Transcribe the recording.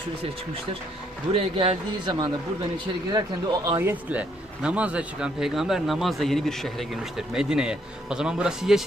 Suresiyle çıkmıştır. Buraya geldiği zaman da buradan içeri girerken de o ayetle namazla çıkan peygamber namazla yeni bir şehre girmiştir. Medine'ye. O zaman burası.